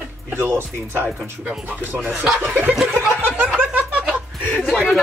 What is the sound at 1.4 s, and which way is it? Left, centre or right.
Speech, centre.